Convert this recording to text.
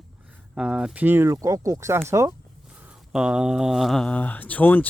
비닐을 꼭꼭 싸서 좋은.